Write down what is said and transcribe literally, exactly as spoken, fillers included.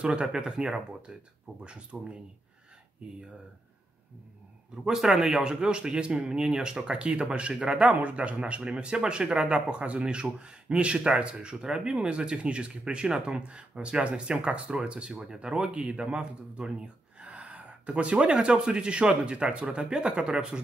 Цурат ха-Петах не работает по большинству мнений. И с другой стороны, я уже говорил, что есть мнение, что какие-то большие города, может, даже в наше время все большие города по Хазон Ишу не считаются Решут Рабим из-за технических причин, о том, связанных с тем, как строятся сегодня дороги и дома вдоль них. Так вот, сегодня я хотел обсудить еще одну деталь Цурат ха-Петах, которая обсуждается.